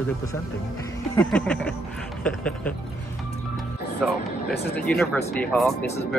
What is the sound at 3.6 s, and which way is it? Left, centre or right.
Music, centre.